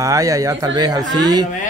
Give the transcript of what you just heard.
Ay, allá tal vez así.